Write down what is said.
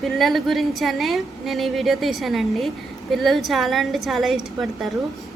పిల్లల గురించనే నేను ఈ వీడియో తీశానండి. పిల్లలు చాలా అంటే చాలా ఇష్టపడతారు.